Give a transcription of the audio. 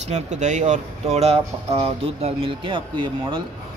इसमें आपको दही और थोड़ा दूध डाल मिल के आपको ये मॉडल।